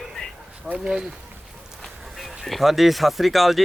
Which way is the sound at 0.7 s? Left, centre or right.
Centre.